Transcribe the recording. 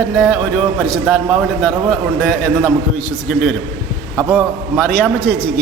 തന്നെ ഒരു പരിശുദ്ധാത്മാവിന്റെ നിറവ് ഉണ്ട് എന്ന് നമുക്ക് വിശ്വസിക്കേണ്ടി വരും. അപ്പോൾ മറിയാമ്മ ചേച്ചിക്ക്